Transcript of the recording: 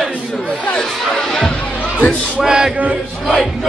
This swagger is like no.